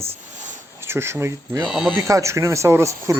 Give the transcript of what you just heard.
Hiç hoşuma gitmiyor. Ama birkaç güne mesela orası kuruyor.